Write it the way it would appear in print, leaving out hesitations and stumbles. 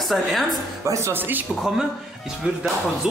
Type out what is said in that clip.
Ist dein Ernst? Weißt du, was ich bekomme? Ich würde davon so